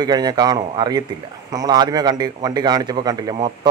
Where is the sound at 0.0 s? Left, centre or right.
Centre.